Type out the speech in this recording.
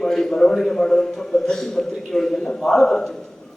ಮಾಡಿ ಬರವಣಿಗೆ ಮಾಡುವಂಥ ಪದ್ಧತಿ ಪತ್ರಿಕೆಯೊಳಗೆಲ್ಲ ಭಾಳ ಬರ್ತಿತ್ತು.